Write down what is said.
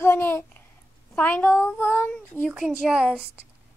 Couldn't find all of them, you can just